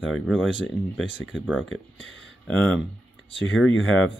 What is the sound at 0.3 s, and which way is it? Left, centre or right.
Speech, left.